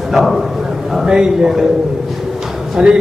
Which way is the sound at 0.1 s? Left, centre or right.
Centre.